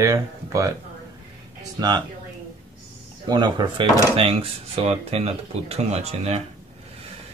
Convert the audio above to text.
There, but it's not one of her favorite things, so I tend not to put too much in there.